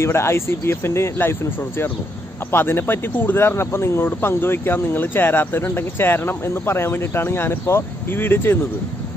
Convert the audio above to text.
ഇവിടെ ICBFന്റെ life insurance ചേർന്നു. അപ്പോൾ അതിനെപ്പറ്റി കൂടുതൽ അറിഞ്ഞപ്പോൾ നിങ്ങളോട് പങ്കുവയ്ക്കാം, നിങ്ങൾ ചേരാത്തവരുണ്ടെങ്കിൽ ചേരണം എന്ന് പറയാൻ വേണ്ടിയിട്ടാണ് ഞാനിപ്പോൾ ഈ വീഡിയോ ചെയ്യുന്നത്.